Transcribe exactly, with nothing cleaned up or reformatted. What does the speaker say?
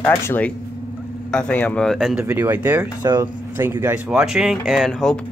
Actually, I think I'm gonna end the video right there. So thank you guys for watching, and hope.